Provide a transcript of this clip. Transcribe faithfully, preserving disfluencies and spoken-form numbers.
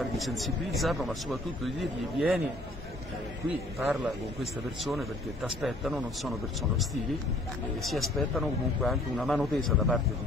Di sensibilizzarlo, ma soprattutto di dirgli: vieni eh, qui, parla con queste persone perché ti aspettano, non sono persone ostili e si aspettano comunque anche una mano tesa da parte di